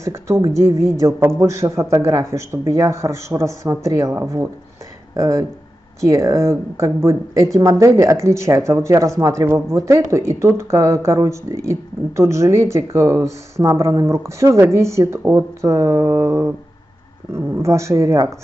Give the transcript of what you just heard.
Кто где видел, побольше фотографий, чтобы я хорошо рассмотрела. Вот. Как бы эти модели отличаются. Вот я рассматриваю вот эту и тот, короче, и тот жилетик с набранным рукавом. Все зависит от вашей реакции.